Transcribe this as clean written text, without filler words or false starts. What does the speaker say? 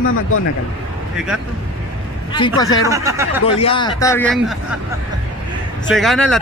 McGonagall. El gato. 5-0. Goleada, está bien. Se gana la